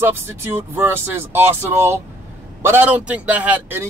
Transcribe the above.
Substitute versus Arsenal, but I don't think that had any.